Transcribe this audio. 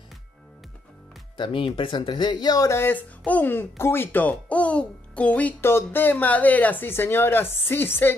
También impresa en 3D. Y ahora es un cubito de madera, sí señora, sí señora.